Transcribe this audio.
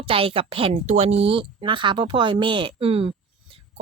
ใจกับแผ่นตัวนี้นะคะพ่อพ่อแม่